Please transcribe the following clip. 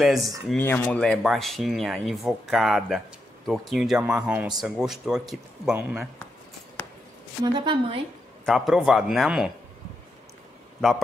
Minha mulher baixinha, invocada, toquinho de amarronça, gostou aqui, tá bom, né? Manda pra mãe. Tá aprovado, né, amor? Dá.